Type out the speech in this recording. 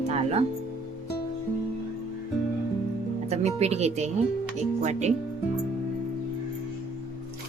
आलं. आता मी पीठ घेते हे एक वाटी.